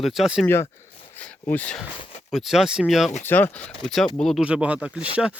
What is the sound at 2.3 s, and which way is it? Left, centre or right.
Speech, centre.